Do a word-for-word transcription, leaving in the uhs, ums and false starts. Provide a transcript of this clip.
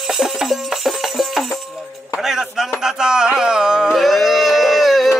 Ganesh.